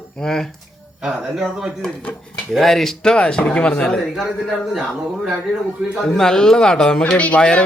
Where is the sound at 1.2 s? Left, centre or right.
Centre.